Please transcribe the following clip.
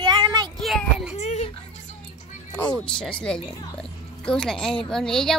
Oh, it's just little, but goes like anybody.